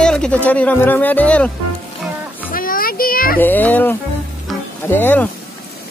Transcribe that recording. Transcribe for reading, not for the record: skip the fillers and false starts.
Kita cari rame-rame ADL. Mana lagi ya? ADL. ADL.